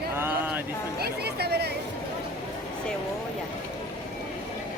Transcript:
Ah, this one. Esta, verá, esta. Cebolla.